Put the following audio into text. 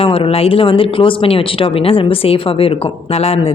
வரும்ல, இதில் வந்து க்ளோஸ் பண்ணி வச்சுட்டோம் அப்படின்னா ரொம்ப சேஃபாகவே இருக்கும். நல்லா இருந்தது.